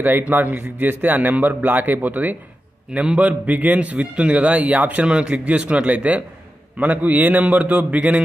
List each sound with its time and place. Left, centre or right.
0.0 s a man's voice: right